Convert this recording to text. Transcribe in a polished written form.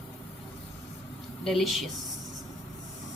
Delicious.